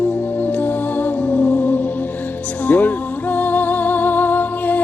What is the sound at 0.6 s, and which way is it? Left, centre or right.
Music, left.